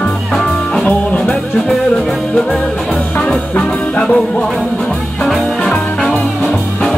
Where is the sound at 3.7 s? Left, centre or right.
Centre.